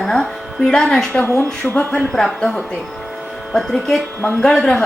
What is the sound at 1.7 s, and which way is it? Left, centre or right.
Speech, left.